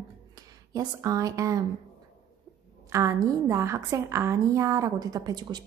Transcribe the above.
Yes, I am. 아니, 나 학생 아니야 라고 대답해주고 싶.